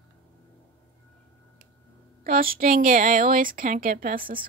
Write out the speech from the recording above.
Gosh dang it, I always can't get past this.